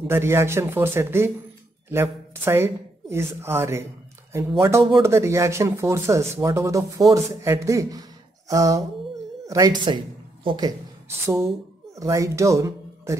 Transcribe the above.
The reaction force at the left side is RA. And what about the reaction forces? What about the force at the right side? Okay, so write down the